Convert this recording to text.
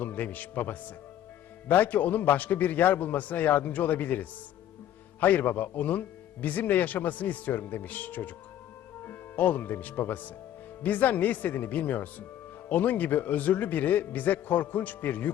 Demiş babası. Belki onun başka bir yer bulmasına yardımcı olabiliriz. Hayır baba, onun bizimle yaşamasını istiyorum demiş çocuk. Oğlum demiş babası. Bizden ne istediğini bilmiyorsun. Onun gibi özürlü biri bize korkunç bir yük.